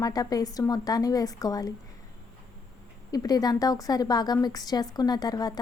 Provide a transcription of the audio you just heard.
టమాటా paste మొత్తాన్ని వేసుకోవాలి. ఇప్పుడు ఇదంతా ఒకసారి బాగా మిక్స్ చేసుకున్న తర్వాత.